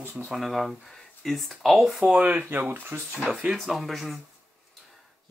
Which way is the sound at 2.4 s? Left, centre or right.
Right.